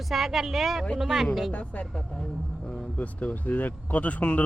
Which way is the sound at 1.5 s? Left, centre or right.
Left.